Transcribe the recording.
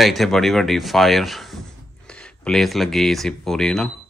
ایتھے بڑی وڈی فائر پلیس لگی سی پوری نا۔